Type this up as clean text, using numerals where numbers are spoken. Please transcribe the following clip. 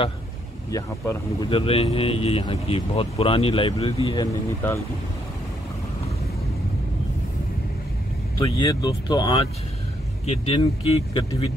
यहाँ पर हम गुजर रहे हैं। ये यहाँ की बहुत पुरानी लाइब्रेरी है नैनीताल की। तो ये दोस्तों आज के दिन की गतिविधि।